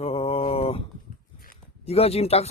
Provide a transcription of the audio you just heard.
네가 지금.